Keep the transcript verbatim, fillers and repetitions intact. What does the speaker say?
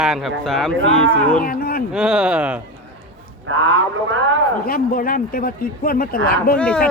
านครับสามสี่ศูนย์ แน่นอน เออ ตามลงมา ล่ำบ่ล่ำแต่ว่าติดควนมาตลอดเบิ้งได้ชัด